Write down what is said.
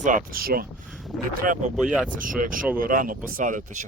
Сказати, що не треба боятися, що якщо ви рано посадите.